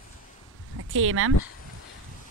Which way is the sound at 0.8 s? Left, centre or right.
Right.